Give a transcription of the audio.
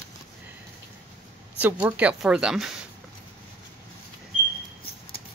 It's a workout for them.